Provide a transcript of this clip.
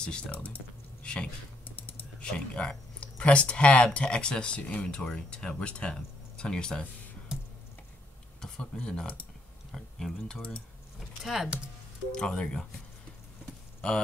Style, dude. Shank. Shank. Alright. Press tab to access your inventory. Tab. Where's tab? It's on your side. The fuck is it not? Alright, inventory? Tab. Oh, there you go.